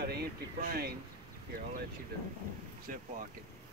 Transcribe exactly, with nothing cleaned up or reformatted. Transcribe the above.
Got an empty frame. Here, I'll let you to Ziploc it.